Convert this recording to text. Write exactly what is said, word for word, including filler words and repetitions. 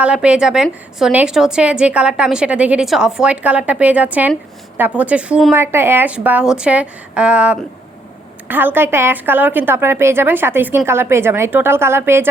Colour পেয়ে যাবেন। So next হচ্ছে যে কালারটা আমি সেটা দেখিয়ে দিচ্ছি, অফ হোয়াইট কালারটা পেয়ে যাচ্ছেন। তারপর হচ্ছে সুরমা একটা অ্যাশ বা হচ্ছে হালকা একটা অ্যাশ কালার কিন্তু আপনারা পেয়ে যাবেন, সাথে স্কিন কালার পেয়ে যাবেন। এই টোটাল কালার পেয়ে।